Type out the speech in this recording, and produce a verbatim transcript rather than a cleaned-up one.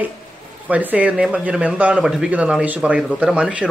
ഫരിസേയരും നിയമജ്ഞരും എന്താണ് പഠിപ്പിക്കുന്നതെന്നാണ് യേശു പറയുന്നത്? ഉത്തരം, മനുഷ്യർ.